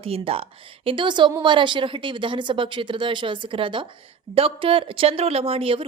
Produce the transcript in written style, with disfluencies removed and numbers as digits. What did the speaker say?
ವತಿಯಿಂದ ಇಂದು ಸೋಮವಾರ ಶಿರಹಟ್ಟಿ ವಿಧಾನಸಭಾ ಕ್ಷೇತ್ರದ ಶಾಸಕರಾದ ಡಾಕ್ಟರ್ ಚಂದ್ರು ಲಮಾಣಿಯವರು.